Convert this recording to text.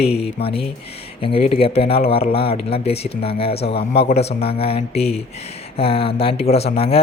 மாணி, எங்கள் வீட்டுக்கு எப்போ வேணாலும் வரலாம் அப்படின்லாம் பேசிகிட்டு இருந்தாங்க. ஸோ அம்மா கூட சொன்னாங்க, ஆண்டி, அந்த ஆண்டி கூட சொன்னாங்க.